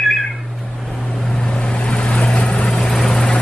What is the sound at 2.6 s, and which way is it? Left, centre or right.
Vehicle, centre.